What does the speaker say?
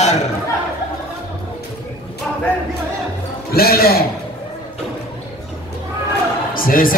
Lelo.